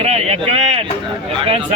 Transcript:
51, 51.